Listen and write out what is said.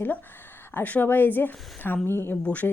আর সবাই এই যে আমি বসে।